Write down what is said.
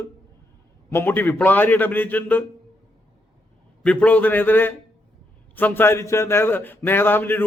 മമ്മൂട്ടി വിപ്ലവകാരിയായിട്ട് അഭിനയിച്ചിട്ടുണ്ട്. വിപ്ലവത്തിനെതിരെ സംസാരിച്ച നേതാവിന്റെ.